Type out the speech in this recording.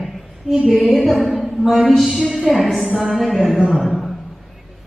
ഈ വേദം മനുഷ്യന്റെ അടിസ്ഥാന ഗ്രന്ഥമാണ്.